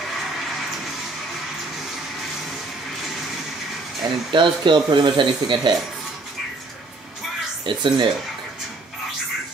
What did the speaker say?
And it does kill pretty much anything it hits. It's a nuke.